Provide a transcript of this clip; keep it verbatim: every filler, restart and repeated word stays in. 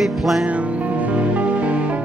Plan.